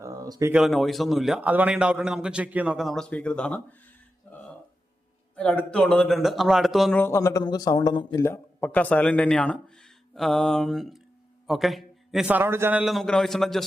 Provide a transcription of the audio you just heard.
Speaker noise ഒന്നുമില്ല. അത് വേണമെങ്കിൽ ഡൗട്ട് ഉണ്ടെങ്കിൽ നമുക്ക് ചെക്ക് ചെയ്ത് നോക്കാം. നമ്മുടെ സ്പീക്കർ ഇതാണ്. അതിലടുത്ത് കൊണ്ടുവന്നിട്ടുണ്ട്. നമ്മൾ അടുത്ത് വന്നിട്ട് നമുക്ക് സൗണ്ടൊന്നും ഇല്ല, പക്കാ സൈലന്റ് തന്നെയാണ്. ഓക്കെ, ഇനി സറൗണ്ട് ചാനലിൽ നമുക്ക് നോയ്സ് ഉണ്ടെങ്കിൽ.